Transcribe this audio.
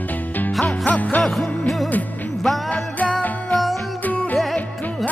하하하 웃는 빨간 얼굴에 그.